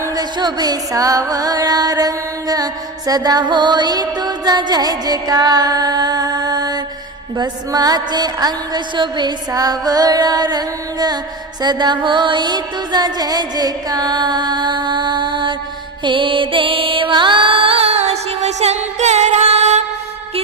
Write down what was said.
शोभे सावळा रंग, सदा होई तुझा जय जयकार. भस्माचे अंग शोभे सावळा रंग, सदा होई तुझा जय जयकार. हे देवा शिवशंकरा.